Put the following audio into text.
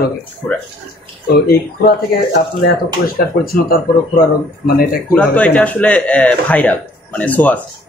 খুরা। তো এই খুরা থেকে আপনারা এত পরিষ্কার পরিচ্ছন্ন, তারপরে খুরা রোগ, মানে এটা খুরা তো এটা আসলে ভাইরাল, মানে সোয়াস।